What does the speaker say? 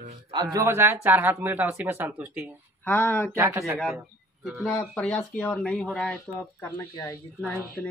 अब जो हो जाए, चार हाथ मिल रहा है, उसी में संतुष्टि है। हाँ, क्या कीजिएगा, इतना प्रयास किया और नहीं हो रहा है तो अब करना क्या है, जितना है उतने।